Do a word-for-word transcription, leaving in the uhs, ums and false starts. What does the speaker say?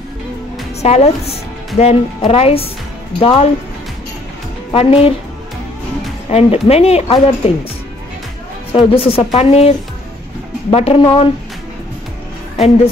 Salads, then rice, dal, paneer and many other things. So this is a paneer, butter naan, and this.